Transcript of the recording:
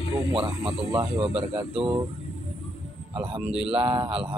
Warahmatullahi wabarakatuh. Alhamdulillah.